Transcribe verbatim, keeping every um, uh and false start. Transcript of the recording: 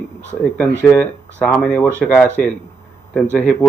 एक त्यांचे सहा महिने वर्ष काय असेल त्यांचं हे पूर्ण.